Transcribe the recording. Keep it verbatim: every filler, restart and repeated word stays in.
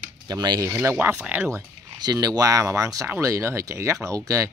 Dòng này thì phải nói quá khỏe luôn rồi. Xin đi qua mà ban sáu ly nữa thì chạy rất là ok.